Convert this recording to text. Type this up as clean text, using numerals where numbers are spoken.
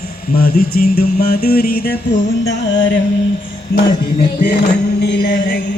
മധു ചിന്തും മധുരിത പൂന്താരം മദിനത്തെ മണ്ണിലലങ്കാരം.